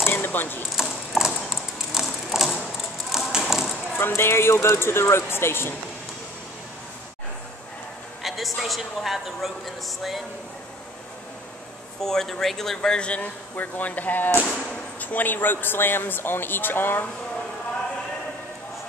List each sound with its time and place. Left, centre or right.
0.0 s a sound: left
0.8 s clip-clop: centre
2.0 s a sound: centre
4.1 s speech: left
8.2 s a man's voice: centre
12.0 s speech: centre
13.2 s a man's voice: left